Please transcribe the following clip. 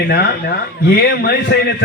ఏ మనిషి అయినా.